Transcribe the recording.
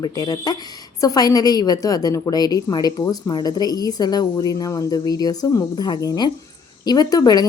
ಬಿಟ್ಟಿರುತ್ತೆ. So finally ಇವತ್ತು ಅದನ್ನು ಕೂಡ ಎಡಿಟ್ ಮಾಡಿ ಪೋಸ್ಟ್ ಮಾಡಿದ್ರೆ ಈ ಸಲ ಊರಿನ ಒಂದು ವೀಡಿಯೋಸು ಮುಗ್ದ ಹಾಗೇನೆ. ಇವತ್ತು ಬೆಳಗ್ಗೆ.